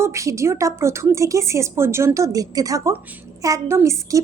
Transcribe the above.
ভিডিওটা প্রথম থেকে শেষ পর্যন্ত দেখতে থাকো, একদম স্কিপ।